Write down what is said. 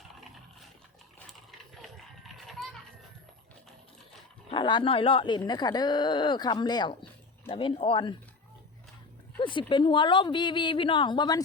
พาหลานน้อยเลาะเล่นนะคะเด้อ ค่ำแล้ว ตะเว็นอ่อน คือสิเป็นหัวลมวีวีพี่น้อง บ่มัน